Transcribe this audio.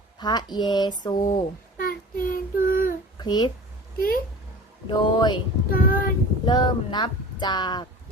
พระเยซู พระเยซู คริสต์ คริสต์ โดย โดย เริ่มนับจาก